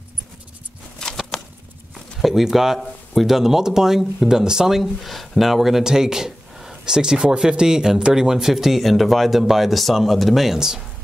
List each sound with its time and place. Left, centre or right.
1.0 s a sound: centre
2.2 s speech: centre
5.0 s speech: centre